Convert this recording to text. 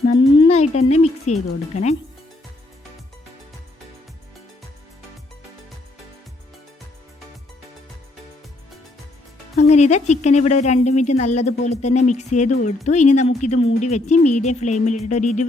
നന്നായിട്ട് തന്നെ മിക്സ് ചെയ്ത് കൊടുക്കണേ. അങ്ങനെ ഇതാ ചിക്കൻ ഇവിടെ 2 മിനിറ്റ് നല്ലതുപോലെ തന്നെ മിക്സ് ചെയ്ത് കൊടുത്തു. ഇനി നമുക്കിത് മൂടി വെച്ച് മീഡിയം ഫ്ലെയിമിലിട്ടിട്ട് ഒരു 20